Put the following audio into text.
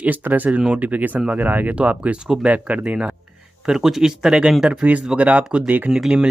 इस तरह से जो नोटिफिकेशन वगैरह आएगा तो आपको इसको बैक कर देना है। फिर कुछ इस तरह का इंटरफेस वगैरह आपको देखने के लिए मिल।